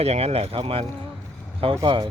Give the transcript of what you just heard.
อย่างนั้นแหละเขามา เขาก็